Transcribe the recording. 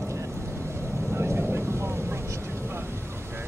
Now he's going to make a long approach 25. Okay.